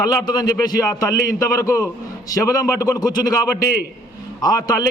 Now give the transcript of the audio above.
చల్లారుతుందని చెప్పేసి ఆ తల్లి ఇంతవరకు శబదం పట్టుకొని కూర్చుంది. కాబట్టి ఆ తల్లి.